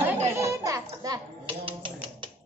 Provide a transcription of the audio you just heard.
దా.